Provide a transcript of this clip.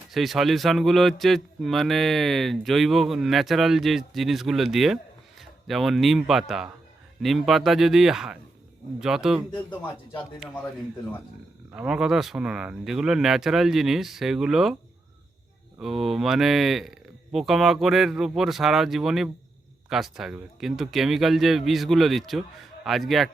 সেই সলিউশানগুলো হচ্ছে মানে জৈব ন্যাচারাল যে জিনিসগুলো দিয়ে, যেমন নিম পাতা। নিম পাতা যদি যত নিম তেল তো মারছি, 4 দিনের মাথায় নিম তেল মারছি। আমার কথা শোনো না, যেগুলো ন্যাচারাল জিনিস সেগুলো মানে পোকামাকড়ের উপর সারা জীবনই কাজ থাকবে, কিন্তু কেমিক্যাল যে বিষগুলো দিচ্ছ আজকে।